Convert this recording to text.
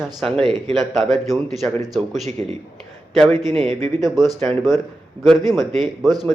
सांगळे हिला ताब्यात घेऊन तिच्याकडे चौकशी केली. त्यावेळी तिने विविध बस स्टँडवर गर्दीमध्ये बसमध्ये.